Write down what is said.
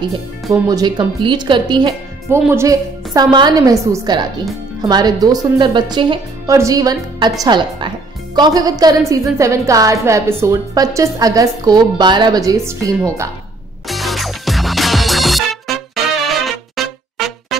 है। वो मुझे कंप्लीट करती है, वो मुझे सामान्य महसूस कराती है। हमारे दो सुंदर बच्चे हैं और जीवन अच्छा लगता है। Coffee with Karan season 7 का 8वां एपिसोड 25 अगस्त को 12 बजे स्ट्रीम होगा।